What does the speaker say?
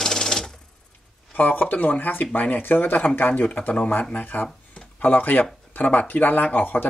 พอครบจำนวน 50 ใบเนี่ยเครื่องก็จะทำการหยุดอัตโนมัตินะครับ พอเราขยับธนบัตรที่ด้านล่างออกเขาจะ